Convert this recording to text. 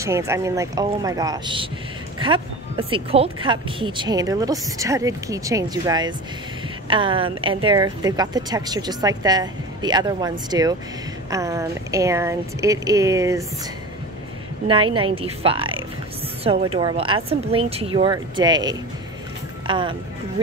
Chains. I mean, like, oh my gosh. Cup, let's see, cold cup keychain. They're little studded keychains, you guys. And they've got the texture just like the other ones do. And it is $9.95. So adorable. Add some bling to your day.